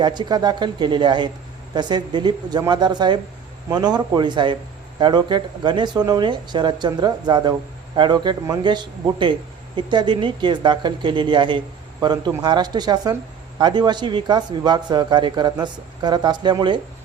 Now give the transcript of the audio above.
याचिका दाखल केलेल्या आहेत. तसेच दिलीप जमादार साहेब, मनोहर कोळी साहेब, ॲडव्होकेट गणेश सोनवणे, शरदचंद्र जाधव, ॲडव्होकेट मंगेश बुटे इत्यादींनी केस दाखल केलेली आहे. परंतु महाराष्ट्र शासन आदिवासी विकास विभाग सहकार्य करत असल्यामुळे.